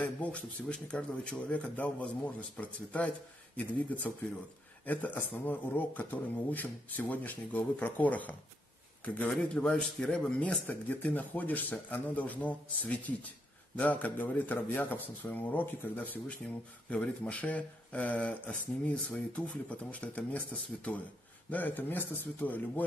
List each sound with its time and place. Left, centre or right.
0.0 s speech: left
10.7 s speech: left
16.3 s speech: left
21.5 s speech: left